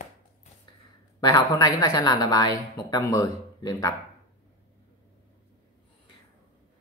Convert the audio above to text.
Bài học hôm nay chúng ta sẽ làm là bài 110 luyện tập.